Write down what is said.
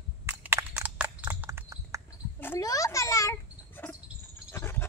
Blue color.